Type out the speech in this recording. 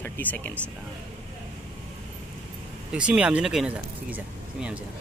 30 seconds. ꯑꯗꯨ ꯁꯤ ꯃꯌꯥꯝꯁꯤꯅ ꯀꯩꯅꯣ ꯁꯥꯔ? ꯁꯤꯒꯤꯁꯦ, ꯁꯤ ꯃꯌꯥꯝꯁꯤꯅ?